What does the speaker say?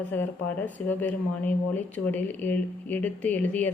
பாட சிவபெருமானே ஓலைச்சுவடியில் எடுத்து.